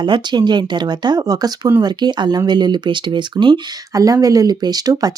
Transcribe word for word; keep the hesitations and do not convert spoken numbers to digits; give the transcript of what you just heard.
Colour change అయిన తర్వాత ఒక స్పూన్ వరకు అల్లం వెల్లుల్లి పేస్ట్ వేసుకుని అల్లం వెల్లుల్లి పేస్ట్ పచ్చి.